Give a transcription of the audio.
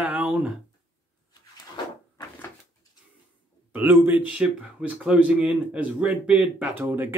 Down. Bluebeard's ship was closing in as Redbeard battled against.